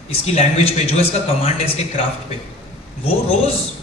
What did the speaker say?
इसकी लैंग्वेज पे, जो इसका कमांड है इसके क्राफ्ट पे, वो रोज।